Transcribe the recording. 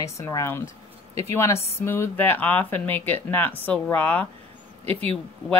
Nice and round. If you want to smooth that off and make it not so raw, if you wet